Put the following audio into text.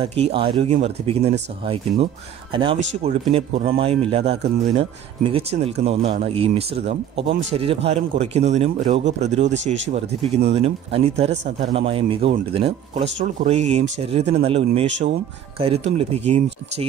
ആരോഗ്യം വർദ്ധിപ്പിക്കുന്നതിന് സഹായിക്കുന്നു. അനാവശ്യ കൊഴുപ്പിനെ പൂർണ്ണമായും ഇല്ലാതാക്കുന്നതിന് മികച്ചു നിൽക്കുന്ന ഒന്നാണ് ഈ മിശ്രിതം. ഒപ്പം ശരീരഭാരം കുറയ്ക്കുന്നതിനും രോഗപ്രതിരോധ ശേഷി വർദ്ധിപ്പിക്കുന്നതിനും അനിതര സാധാരണമായ മികവുണ്ട് ഇതിന്. കൊളസ്ട്രോൾ കുറയുകയും ശരീരത്തിന് നല്ല ഉന്മേഷവും കരുത്തും ലഭിക്കുകയും.